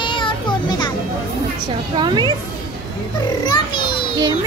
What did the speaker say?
और फोन में डालो। अच्छा, promise? Promise. Game.